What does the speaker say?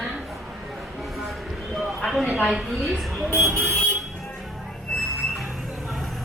Ako ne Titus.